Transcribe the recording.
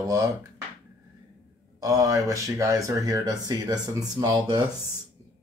Look. Oh, I wish you guys were here to see this and smell this.